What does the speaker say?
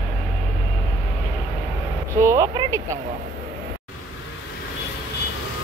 சூப்பரடி தங்கம்.